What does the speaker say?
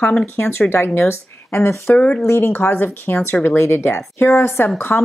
Common cancer diagnosed and the third leading cause of cancer-related death. Here are some common